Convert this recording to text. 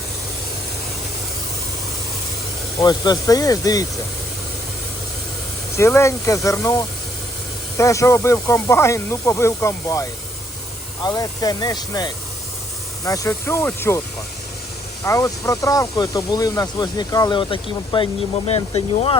Ось достаєш, дивіться. Ціленьке зерно. Те, що побив комбайн, ну побив комбайн. Але це не шнек. Насчет цього чітко. А от з протравкою, то були в нас возникали отакі певні моменти, нюанси.